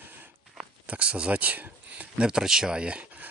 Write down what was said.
так сказати, не втрачає.